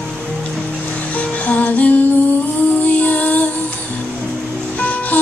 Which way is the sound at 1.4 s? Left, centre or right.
Left.